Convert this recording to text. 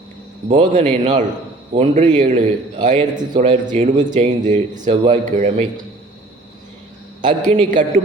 போதனை நாள் 1/7/1975 செவ்வாய்க்கிழமை. அக்கினி.